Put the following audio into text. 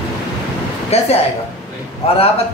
कैसे आएगा? और आप।